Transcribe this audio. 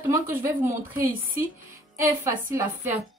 Le traitement que je vais vous montrer ici est facile à faire.